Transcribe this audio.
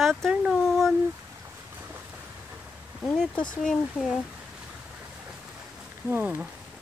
Afternoon. We need to swim here.